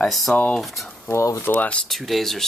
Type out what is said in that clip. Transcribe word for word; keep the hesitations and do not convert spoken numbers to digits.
I solved, well, over the last two days or